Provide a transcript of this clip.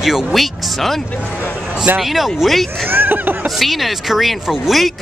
You're weak, son. Now, Cena weak? Cena is Korean for weak.